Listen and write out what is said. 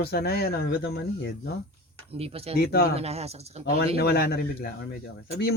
Sanay, ano, ba't ang manhid, no? Hindi pa siya, Dito. hindi man nasasaksakan talaga yun. O, nawala na rin bigla or medyo okay. Sabihin.